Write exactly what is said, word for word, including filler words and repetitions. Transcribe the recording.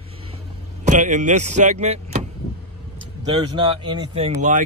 Uh, in this segment, there's not anything like